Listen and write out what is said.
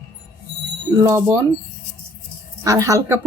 লবণ আর হালকা।